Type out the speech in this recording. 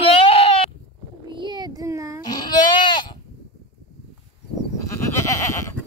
Biedna.